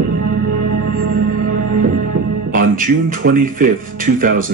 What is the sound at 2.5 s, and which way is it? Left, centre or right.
Speech, right.